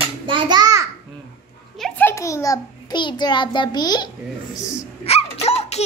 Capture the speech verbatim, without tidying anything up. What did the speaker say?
Dada, Mm. you're taking a picture of the bee? Yes. I'm joking.